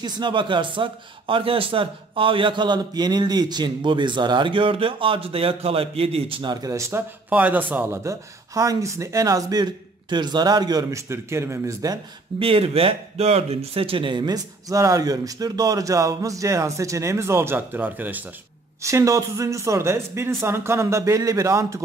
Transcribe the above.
İlişkisine bakarsak arkadaşlar av yakalanıp yenildiği için bu bir zarar gördü. Avcı da yakalayıp yediği için arkadaşlar fayda sağladı. Hangisini en az bir tür zarar görmüştür kelimemizden 1 ve 4. seçeneğimiz zarar görmüştür. Doğru cevabımız Ceyhan seçeneğimiz olacaktır arkadaşlar. Şimdi 30. sorudayız. Bir insanın kanında belli bir antikor